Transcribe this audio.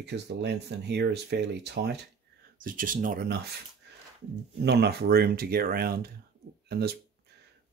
Because the length in here is fairly tight, there's just not enough room to get around, and there's